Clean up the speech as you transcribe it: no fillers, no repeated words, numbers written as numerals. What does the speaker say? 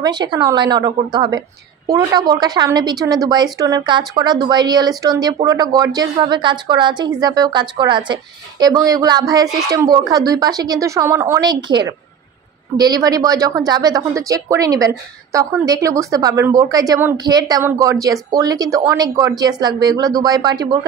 সেখানে অনলাইনে অর্ডার করতে হবে। পুরোটা বোরকা সামনে পিছনে দুবাই স্টোনের কাজ করা, Dubai real stone দিয়ে পুরোটা গর্জিয়াসভাবে কাজ করা আছে, হিজাবেও কাজ করা আছে। এবং এগুলো আভায়া সিস্টেম বোরখা, দুই পাশে কিন্তু সমান অনেক ঘের। ডেলিভারি বয় যখন যাবে তখন তো চেক করে নেবেন, তখন দেখলে বুঝতে পারবেন বোরকায় যেমন ঘের তেমন গর্জিয়াস, পরলে কিন্তু অনেক গর্জিয়াস লাগবে। এগুলো দুবাই পার্টি বোরখা।